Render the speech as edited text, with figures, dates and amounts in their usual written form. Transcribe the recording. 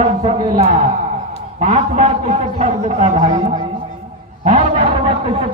ठग सकेला, 5 बार कैसे ठग देता भाई? हर बार रउआ कैसे?